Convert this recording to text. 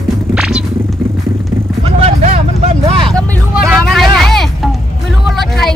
มันเบิ้ลเด้อมันเบิ้ลเด้อ ก็ไม่รู้ว่ารถใครไงไม่รู้ว่ารถใคร